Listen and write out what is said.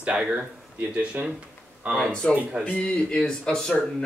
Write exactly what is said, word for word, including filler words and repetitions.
Stagger the addition. Um, Right, so because B is a certain